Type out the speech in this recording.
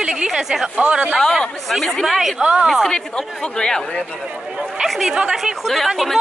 Liegen en zeggen, oh, dat lijkt echt precies op mij. Misschien heeft het opgefokt door jou. Echt niet, want hij ging goed op aan die mond.